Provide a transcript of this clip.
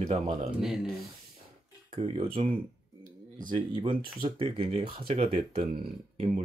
입니다만은 네네. 그 요즘 이제 이번 추석 때 굉장히 화제가 됐던 인물.